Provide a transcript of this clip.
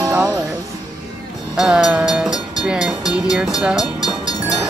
Dollars. 380 or so.